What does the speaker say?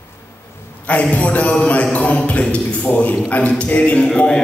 I poured out my complaint before him and tell him all.